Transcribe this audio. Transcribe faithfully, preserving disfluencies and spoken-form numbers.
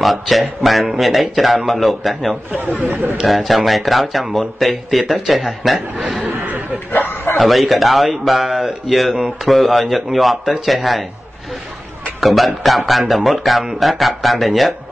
អត់ចេះបានមានអីច្រើនមកលោកតាខ្ញុំ ចាំថ្ងៃក្រោយចាំមុនទេទៀតទៅចេះហើយណា។ អ្វីក៏ដោយ បើយើងធ្វើឲ្យញឹកញាប់ទៅចេះហើយ កបិតកាប់កាន់តែមុត កម្មកាប់កាន់តែញឹក។